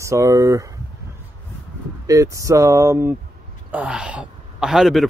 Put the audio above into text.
So it's I had a bit of